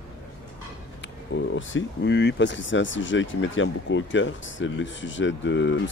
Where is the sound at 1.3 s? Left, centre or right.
Left.